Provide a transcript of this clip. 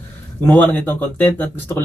Gumawa ng itong content at gusto ko.